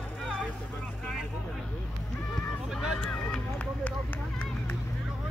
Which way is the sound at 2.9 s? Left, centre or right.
Centre.